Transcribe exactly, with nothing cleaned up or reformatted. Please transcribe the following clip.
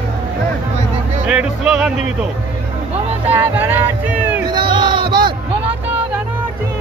একটু স্লোগান দিবি তো। মমতা ব্যানার্জি জিন্দাবাদ। মমতা ব্যানার্জি।